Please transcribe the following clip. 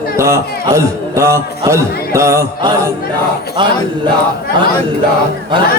আল্লাহ আল্লাহ।